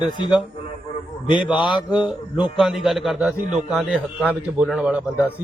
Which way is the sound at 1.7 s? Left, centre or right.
Centre.